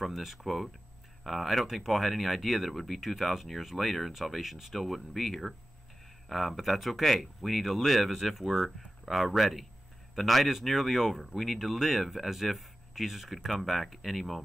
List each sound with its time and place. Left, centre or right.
0.0 s speech: centre